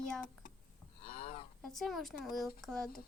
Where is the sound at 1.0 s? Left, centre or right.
Left.